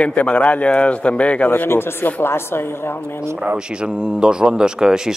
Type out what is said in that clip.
Tema gralles, també, cadascú. Organització plaça i realment. Però així en dues rondes, que així.